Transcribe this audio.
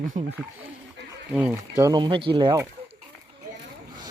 เจอนมให้กินแล้ว